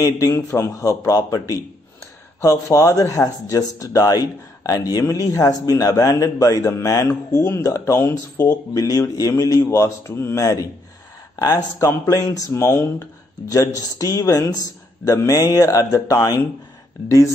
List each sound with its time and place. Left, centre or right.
0.0 s speech: left